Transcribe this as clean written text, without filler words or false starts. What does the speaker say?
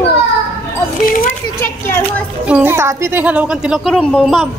We want to check your hospital. Ta pi te hello kan ti lo ka rom mo mam.